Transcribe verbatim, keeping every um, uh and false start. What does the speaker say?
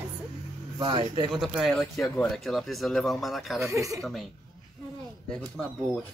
Vai, pergunta pra ela aqui agora, que ela precisa levar uma na cara besta também. Peraí. Pergunta uma boa.